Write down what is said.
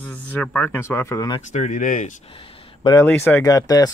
Is their parking spot for the next 30 days. But at least I got that.